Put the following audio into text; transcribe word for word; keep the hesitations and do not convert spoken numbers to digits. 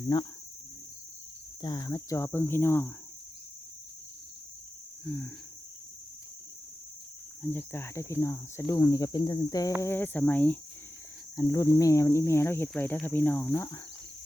เนาะ จ้ามาจอเบิ่งพี่น้อง อืม บรรยากาศได้พี่น้องสะดุ้งนี่ก็เป็นตั้งแต่สมัย อันรุ่นแม่วันนี้แม่เราเฮ็ดไว้ได้อค่ะพี่น้องเนาะ